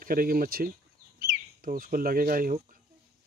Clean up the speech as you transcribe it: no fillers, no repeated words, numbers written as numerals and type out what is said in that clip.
करेगी मच्छी तो उसको लगेगा ही हुक।